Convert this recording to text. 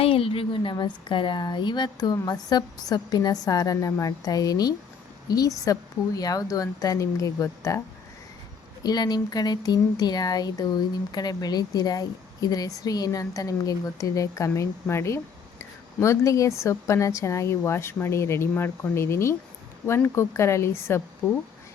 ಎಲ್ರಿಗೂ ನಮಸ್ಕಾರ. ಇವತ್ತು ಮಸಪ್ ಸೊಪ್ಪಿನ ಸಾರನ್ನು ಮಾಡ್ತಾಯಿದ್ದೀನಿ. ಈ ಸೊಪ್ಪು ಯಾವುದು ಅಂತ ನಿಮಗೆ ಗೊತ್ತಾ? ಇಲ್ಲ ನಿಮ್ಮ ಕಡೆ ತಿಂತೀರಾ? ಇದು ನಿಮ್ಮ ಕಡೆ ಬೆಳಿತೀರಾ? ಇದರ ಹೆಸರು ಏನು ಅಂತ ನಿಮಗೆ ಗೊತ್ತಿದ್ರೆ ಕಮೆಂಟ್ ಮಾಡಿ. ಮೊದಲಿಗೆ ಸೊಪ್ಪನ್ನು ಚೆನ್ನಾಗಿ ವಾಶ್ ಮಾಡಿ ರೆಡಿ ಮಾಡ್ಕೊಂಡಿದ್ದೀನಿ. ಒಂದು ಕುಕ್ಕರಲ್ಲಿ ಸೊಪ್ಪು.